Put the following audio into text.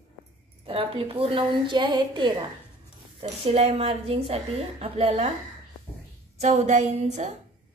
तर आपली पूर्ण उंची आहे 13. तर शिलाई मार्जिनसाठी आपल्याला 14 इंच.